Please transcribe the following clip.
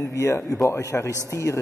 Wir über Eucharistie.